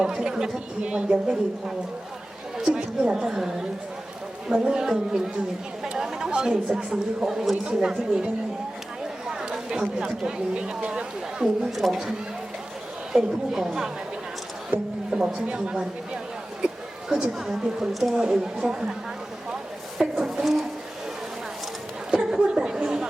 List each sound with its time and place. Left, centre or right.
0.0 s speech: centre
2.6 s a woman's voice: centre
5.9 s chatter: centre
6.9 s speech: centre
9.2 s chatter: centre
10.0 s speech: centre
11.7 s speech: centre
13.1 s speech: centre
15.1 s a woman's voice: centre
20.0 s a sound: centre
22.1 s chatter: centre